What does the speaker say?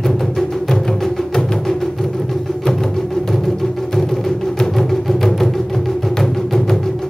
(no speech)